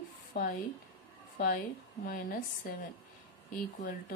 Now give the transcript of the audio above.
5 5 minus 7 equal to.